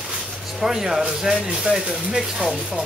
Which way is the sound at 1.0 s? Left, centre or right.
Right.